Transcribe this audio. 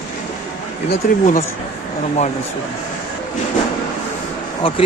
И на трибунах нормально сегодня. А.